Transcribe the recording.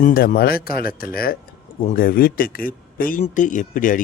இந்த மழை காலத்தில் உங்கள் வீட்டுக்கு பெயிண்ட்டு எப்படி?